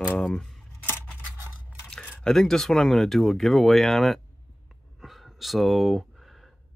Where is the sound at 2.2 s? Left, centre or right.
Centre.